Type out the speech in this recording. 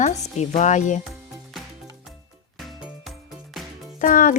Співає. Так,